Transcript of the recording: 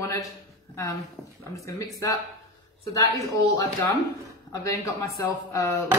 Wanted. I'm just going to mix that. So that is all I've done. I've then got myself a